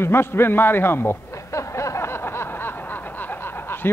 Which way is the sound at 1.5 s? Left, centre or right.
Left.